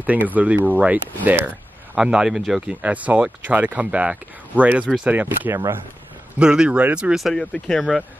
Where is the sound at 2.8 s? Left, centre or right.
Centre.